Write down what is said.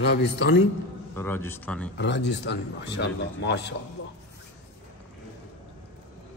راجستانی؟ راجستانی۔ راجستانی، ماشاءاللہ، ماشاءاللہ۔